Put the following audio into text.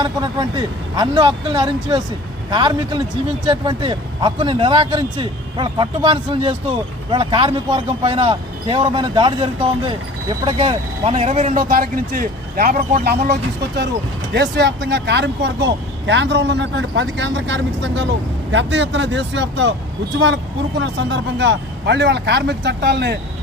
ఉన్నటువంటి అన్ని హక్కుల్ని హరించివేసి కార్మికుల్ని జీవించేటువంటి హక్కుని నిరాకరించి వీళ్ళ కట్టుబానిసలు చేస్తూ వీళ్ళ కార్మిక వర్గం పైన తీవ్రమైన దాడి జరుగుతూ ఉంది. ఇప్పటికే మన 22వ తారీఖు నుంచి లేబర్ కోడ్లు అమల్లోకి తీసుకొచ్చారు. దేశవ్యాప్తంగా కార్మిక వర్గం కేంద్రంలో ఉన్నటువంటి 10 కేంద్ర కార్మిక సంఘాలు పెద్ద ఎత్తున దేశవ్యాప్త ఉద్యమాలకు పూనుకున్న సందర్భంగా మళ్ళీ వాళ్ళ కార్మిక చట్టాలని